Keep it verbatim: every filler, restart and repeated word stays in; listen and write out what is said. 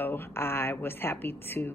I was happy to